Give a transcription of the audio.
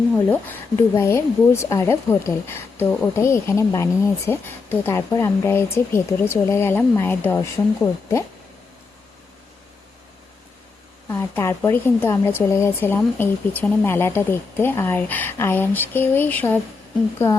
হলো দুবাইয়ের বুর্জ আরব হোটেল। তো ওটাই এখানে বানিয়েছে। তো তারপর আমরা এই যে ভেতরে চলে গেলাম মায়ের দর্শন করতে। আর তারপরে কিন্তু আমরা চলে গেছিলাম এই পিছনে মেলাটা দেখতে। আর আয়াংশকে ওই সব।